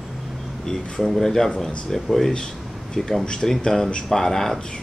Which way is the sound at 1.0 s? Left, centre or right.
Centre.